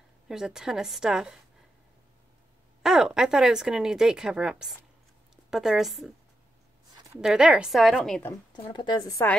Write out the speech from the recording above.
There's a ton of stuff. Oh, I thought I was going to need date cover-ups, but they're there, so I don't need them. So I'm going to put those aside.